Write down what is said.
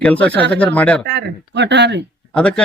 ಕೆಲಸ ಶಾಸಕರು ಮಾಡ್ಯಾರ. ಕೊಟ್ಟಾರಿ. ಅದಕ್ಕ.